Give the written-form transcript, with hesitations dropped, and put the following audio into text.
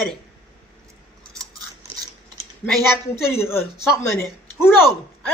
It. May have some titties or something in it. Who knows?